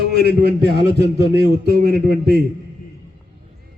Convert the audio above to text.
ఉత్తమమైనటువంటి ఆలోచనతోని, ఉత్తమమైనటువంటి.